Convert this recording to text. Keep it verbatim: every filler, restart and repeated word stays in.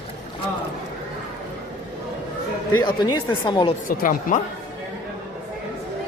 Ty, a to nie jest ten samolot, co Trump ma?